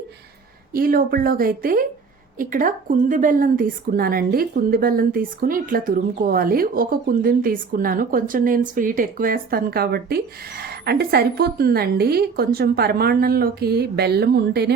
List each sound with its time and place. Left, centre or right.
0.7 s a woman's voice: right